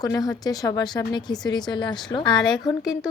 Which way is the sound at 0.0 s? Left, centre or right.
Centre.